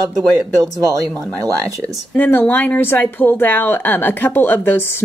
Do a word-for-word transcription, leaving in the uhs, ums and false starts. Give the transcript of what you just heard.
Love the way it builds volume on my lashes. And then the liners I pulled out, um, a couple of those